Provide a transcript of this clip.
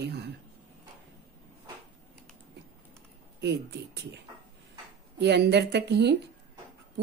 ये देखिए, ये अंदर तक ही।